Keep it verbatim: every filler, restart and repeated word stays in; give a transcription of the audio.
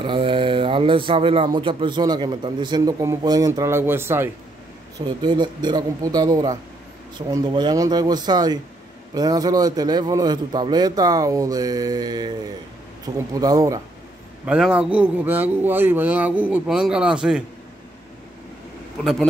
Para darles saber a muchas personas que me están diciendo cómo pueden entrar al website, sobre todo de la computadora. So, cuando vayan a entrar al website, pueden hacerlo de teléfono, de tu tableta o de su computadora. Vayan a Google, vayan a Google ahí, vayan a Google y pongan así. Le ponen.